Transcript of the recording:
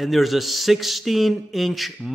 And there's a 16-inch